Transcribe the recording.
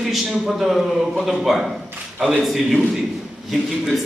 Політичне уподобання. Але ці люди, які представляють.